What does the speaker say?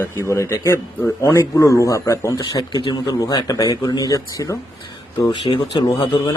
কি বলে এটাকে, অনেকগুলো লোহা, প্রায় 50-60 কেজির মতো লোহা একটা ব্যাগে করে নিয়ে যাচ্ছিল। তো সে হচ্ছে লোহা ধরবে না।